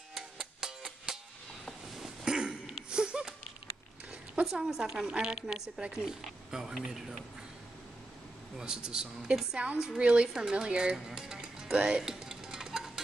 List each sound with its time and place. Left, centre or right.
0.1 s music: centre
1.7 s a sound: centre
2.2 s a sound: right
4.5 s a woman's voice: centre
5.0 s a woman's voice: right
6.0 s a woman's voice: centre
8.5 s a woman's voice: centre
11.1 s a woman's voice: centre
12.0 s music: centre